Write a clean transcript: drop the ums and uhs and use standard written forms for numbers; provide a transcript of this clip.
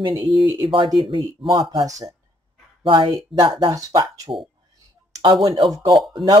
Community if I didn't meet my person, right? That's factual. I wouldn't have got no.